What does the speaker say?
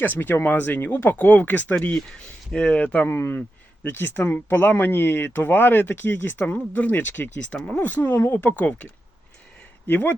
Сміття в магазині, упаковки старі, там, якісь там поламані товари, такі якісь там, ну, дурнички якісь там, ну, в основному упаковки. І от.